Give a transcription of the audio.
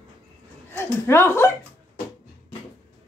Rahul.